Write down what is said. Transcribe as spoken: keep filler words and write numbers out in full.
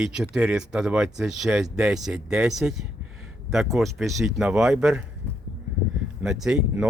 чотириста двадцять шість десять десять. Також пишіть на Viber на цей номер.